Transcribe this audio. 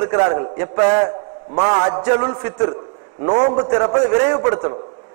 இருக்கிறார்கள். எப்ப? மா அஜ்ஜலுல் ஃபித்ர், நோன்பு திறப்பதை விரைவுபடுத்தணும்.